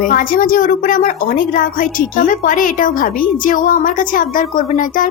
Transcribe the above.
মাঝে মাঝে ওর উপরে আমার অনেক রাগ হয় ঠিকই, তবে পরে এটাও ভাবি যে ও আমার কাছে আবদার করবে না তো আর।